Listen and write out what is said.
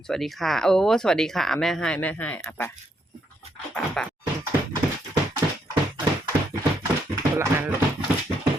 สวัสดีค่ะ โอ้สวัสดีค่ะอ่ะแม่ให้แม่ให้อ่ะไป ไปไป คนละอันลูก